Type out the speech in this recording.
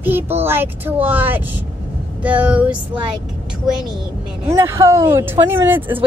People like to watch those like 20 minutes. No, 20 minutes is